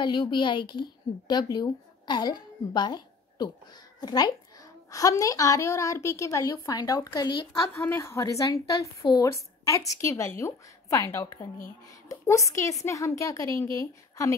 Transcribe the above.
Value भी आएगी WL/2, right. हमने RA और RB की value find out कर ली। अब हमें horizontal force H की value find out करनी है। तो उस केस में हम क्या करेंगे, हमें